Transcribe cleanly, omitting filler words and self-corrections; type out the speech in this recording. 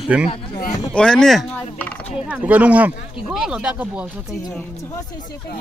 Tin. O he ni. Ko ka nung ham. Ki go lo da ka bol so kai.